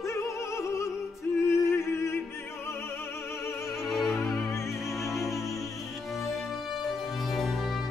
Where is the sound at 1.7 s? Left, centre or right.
Left.